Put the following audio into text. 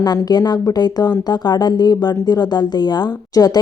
ನನ್ಗೇನಾಗ್ಬಿಟ್ಟೈತೋ ಅಂತ ಕಾಡಲ್ಲಿ ಬಂದಿರೋದಲ್ದೆಯ ಜೊತೆ.